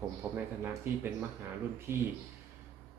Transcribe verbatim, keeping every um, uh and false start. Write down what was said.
ผมผมในฐานะที่เป็นมหารุ่นพี่